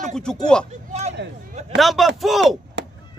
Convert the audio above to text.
Kuchukua. Number 4.